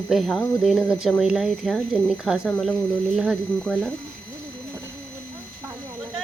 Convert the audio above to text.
ह्या उदयनगरच्या महिला आहेत ह्या, ज्यांनी खास आम्हाला बोलवलेलं हळदी कुंकवाला.